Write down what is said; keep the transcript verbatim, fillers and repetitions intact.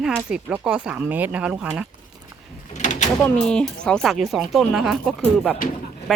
ห้าสิบแล้วก็ สาม เมตรนะคะ ลูกค้านะ แล้วก็มีเสาสักอยู่ สอง ต้นนะคะ ก็คือแบบ